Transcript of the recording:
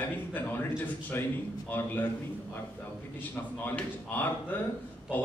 Having the knowledge of training or learning or the application of knowledge or the power.